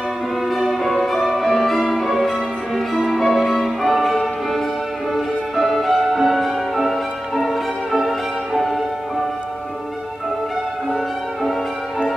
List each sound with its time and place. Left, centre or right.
0.5 s music: centre